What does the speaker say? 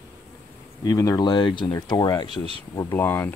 Even their legs and their thoraxes were blonde.